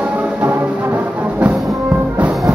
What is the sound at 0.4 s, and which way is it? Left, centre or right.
Music, right.